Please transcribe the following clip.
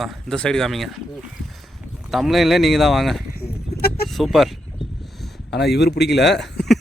இந்த சைடு காமிங்க. தமிழ்ல நீங்கள் தான் வாங்க. சூப்பர். ஆனால் இவர் பிடிக்கல.